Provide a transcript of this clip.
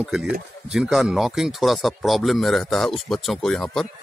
के लिए जिनका नॉकिंग थोड़ा सा प्रॉब्लम में रहता है, उस बच्चों को यहाँ पर।